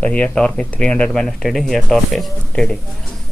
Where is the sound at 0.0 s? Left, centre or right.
Centre.